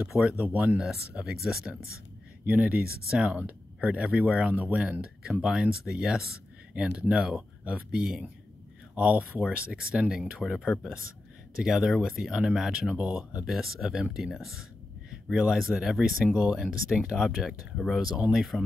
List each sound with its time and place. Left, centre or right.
0.4 s speech: right
0.7 s speech: centre
2.4 s speech: right
6.7 s speech: centre
8.9 s speech: centre
10.1 s speech: centre